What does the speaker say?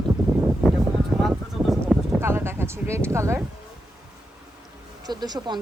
এটা পড়বে হচ্ছে মাত্র 1450 টাকা। কালার দেখাচ্ছি, রেড কালার 1450।